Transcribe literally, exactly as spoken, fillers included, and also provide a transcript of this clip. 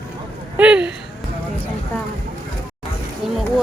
Songtang. Ni mo.